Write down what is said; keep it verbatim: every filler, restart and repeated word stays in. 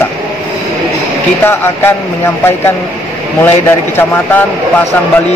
Kita akan menyampaikan mulai dari kecamatan, pasang baliho.